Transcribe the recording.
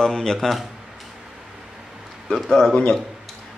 Nhật ha, Lotte của Nhật.